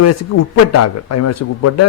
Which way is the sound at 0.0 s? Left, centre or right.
Left.